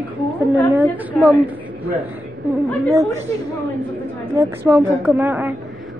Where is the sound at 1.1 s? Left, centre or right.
Centre.